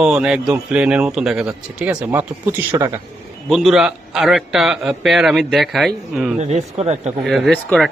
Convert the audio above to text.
একদম প্লেনের মতন দেখা যাচ্ছে, ঠিক আছে, মাত্র 2500 টাকা। বন্ধুরা আরো একটা পেয়ার আমি দেখাই। রেস করা একটা কবুতর। রেস করা।